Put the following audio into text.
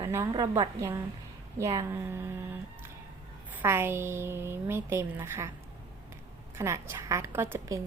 น้อง robot ยังไฟไม่เต็มนะคะ ขณะชาร์จก็จะเป็น